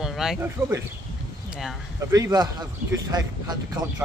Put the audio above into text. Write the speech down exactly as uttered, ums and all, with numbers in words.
Right? That's rubbish. Yeah. Aviva have just had, had the contract.